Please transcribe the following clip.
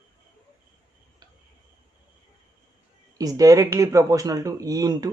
Is directly proportional to E into